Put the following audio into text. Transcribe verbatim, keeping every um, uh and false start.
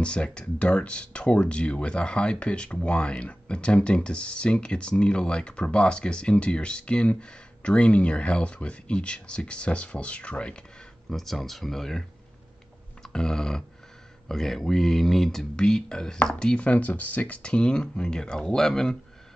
Insect darts towards you with a high-pitched whine, attempting to sink its needle-like proboscis into your skin, draining your health with each successful strike. That sounds familiar. Uh, okay, we need to beat his defense of sixteen. We get eleven.